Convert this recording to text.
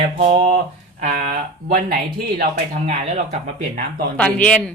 พอ วันไหนที่เราไปทำงานแล้วเรากลับมาเปลี่ยนน้ำตอน ตอนเย็น